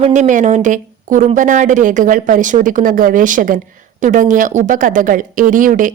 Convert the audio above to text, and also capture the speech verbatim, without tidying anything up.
മേനോന്റെ കുറുമ്പനാട് രേഖകൾ പരിശോധിക്കുന്ന ഗവേഷകൻ തുടങ്ങിയ ഉപകഥകൾ എരിയുടെ.